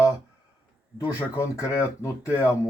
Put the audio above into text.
Дуже конкретну тему.